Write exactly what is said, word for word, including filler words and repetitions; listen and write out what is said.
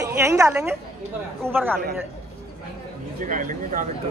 यहीं खा लेंगे, ऊपर खा लेंगे। नीचे खा लेंगे, कहाँ।